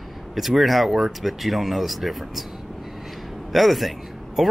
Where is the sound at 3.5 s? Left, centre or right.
Centre.